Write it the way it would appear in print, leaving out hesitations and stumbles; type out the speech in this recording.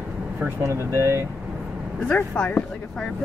First one of the day. Is there a fire, like a fire pit?